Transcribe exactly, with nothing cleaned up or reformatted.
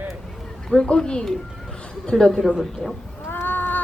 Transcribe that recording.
물고기 들려드려볼게요.